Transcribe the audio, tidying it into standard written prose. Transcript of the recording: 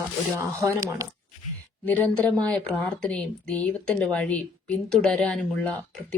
ഒരു ആഹ്വാനമാണ്. നിരന്തരമായ പ്രാർത്ഥനയും ദൈവത്തിന്റെ വഴി പിന്തുടരാനുമുള്ള.